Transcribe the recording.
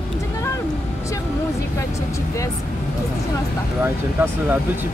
În general, ce muzică, ce citesc, chestii genul ăsta. Ai încercat să le aduci.